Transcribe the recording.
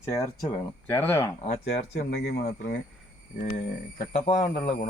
ചേർച്ച വേണം. ചേർച്ച വേണം. ആ ചേർച്ച ഉണ്ടെങ്കിൽ മാത്രമേ കട്ടപ്പ കൊണ്ടുള്ള ഗുണം.